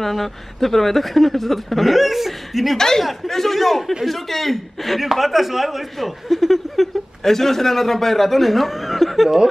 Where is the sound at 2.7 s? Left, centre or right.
Centre.